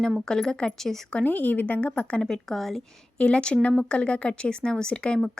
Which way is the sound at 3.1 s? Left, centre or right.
Left.